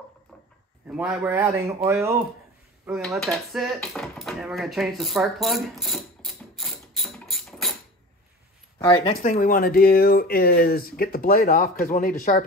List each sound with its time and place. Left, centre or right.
0.8 s a man's voice: centre
3.3 s drawer open or close: centre
8.7 s speech: centre
9.2 s speech: left